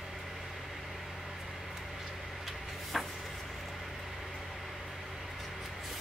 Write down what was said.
(no speech)